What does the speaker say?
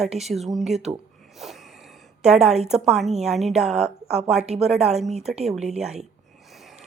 शिजवून घेतो. त्या डाळीचं पाणी आणि वाटीभर डाळ मी इथं ठेवलेली आहे.